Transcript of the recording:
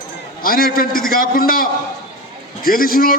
అనేటువంటిది కాకుండా గెలిచినోడు.